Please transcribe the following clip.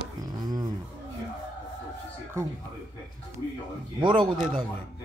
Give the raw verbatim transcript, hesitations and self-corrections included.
음. 그 뭐라고 대답해?